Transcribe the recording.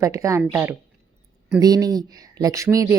స్ఫటిక అంటారు. దీని లక్ష్మీదేవి.